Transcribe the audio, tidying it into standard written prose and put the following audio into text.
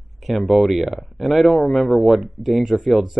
Cambodia. And I don't remember what Dangerfield said.